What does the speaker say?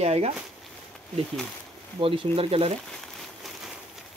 आएगा। देखिए बहुत ही सुंदर कलर है।